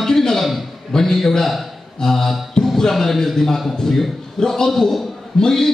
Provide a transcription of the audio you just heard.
किन नगर्ने भन्ने एउटा त्यो कुरा मलाई मेरो दिमागमा फुर्यो। र अर्को मैले।